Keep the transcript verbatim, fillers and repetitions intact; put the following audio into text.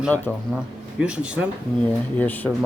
No to, no. Już nacisnąłem? Nie, jeszcze.